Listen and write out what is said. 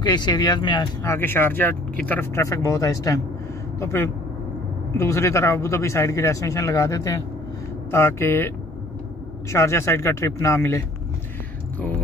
कि इस एरियाज़ में आगे शारजाह की तरफ ट्रैफिक बहुत है इस टाइम, तो फिर दूसरी तरफ Abu Dhabi side की डेस्टिनेशन लगा देते हैं ताकि शारजाह साइड का ट्रिप ना मिले। तो।